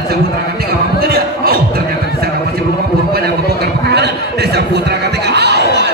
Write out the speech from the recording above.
Saputra Kartika mampu dia. Oh, ternyata di sana masih belum mampu pada membongkar pertahanan Desa Putra Kartika. Oh,